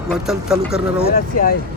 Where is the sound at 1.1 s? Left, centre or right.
Left.